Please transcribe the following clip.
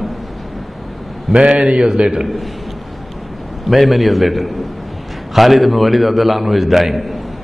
Many years later, many, many years later, Khalid ibn Walid radiallahu anhu is dying.